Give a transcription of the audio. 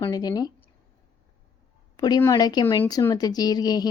ಕೊಂಡಿದ್ದೀನಿ. ಪುಡಿ ಮಾಡೋಕ್ಕೆ ಮೆಣಸು ಮತ್ತು ಜೀರಿಗೆ.